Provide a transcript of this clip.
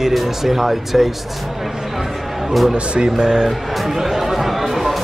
Eat it and see how it tastes. We're gonna see, man.